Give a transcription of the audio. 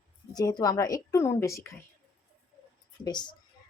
যেহেতু আমরা একটু নুন বেশি খাই। বেশ।